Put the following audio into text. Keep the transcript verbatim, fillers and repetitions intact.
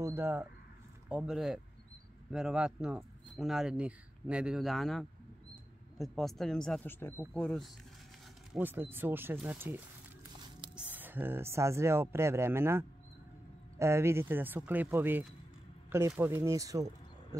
Da obore verovatno u narednih nedelju dana. Pretpostavljam zato što je kukuruz usled suše, znači sazreo pre vremena. E, vidite da su klipovi, klipovi nisu